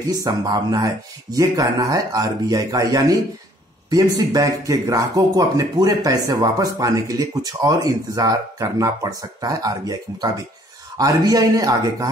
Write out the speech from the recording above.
की संभावना है, ये कहना है आरबीआई का। यानी पीएमसी बैंक के ग्राहकों को अपने पूरे पैसे वापस पाने के लिए कुछ और इंतजार करना पड़ सकता है आरबीआई के मुताबिक। आरबीआई ने आगे कहा।